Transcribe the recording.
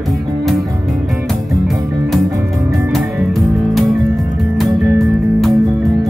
(no speech)